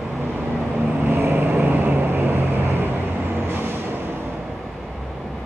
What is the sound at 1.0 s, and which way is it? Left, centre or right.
Vehicle, right.